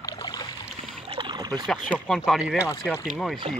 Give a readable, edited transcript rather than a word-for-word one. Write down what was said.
On peut se faire surprendre par l'hiver assez rapidement ici.